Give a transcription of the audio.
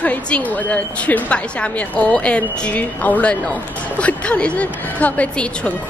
吹进我的裙摆下面。OMG，好冷哦！我到底是快要被自己蠢。